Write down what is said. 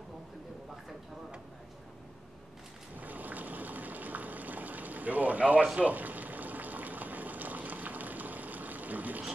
뭐 근데 뭐 막상 결혼하고 나니까. 여보, 나왔어. 여기.